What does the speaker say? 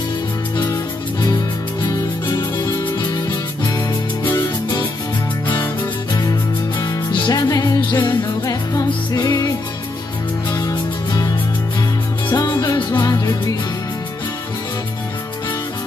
Jamais je n'aurais pensé tant besoin de lui.